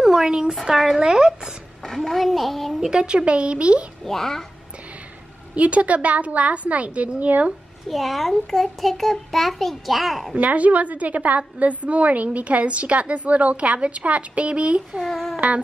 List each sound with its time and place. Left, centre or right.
0.0 s a sound: centre
0.5 s a child's voice: centre
1.0 s speech: centre
2.0 s a child's voice: centre
2.9 s speech: right
4.0 s a child's voice: centre
5.5 s a woman's voice: right
7.9 s a child's voice: centre
10.3 s a woman's voice: right
15.0 s a child's voice: centre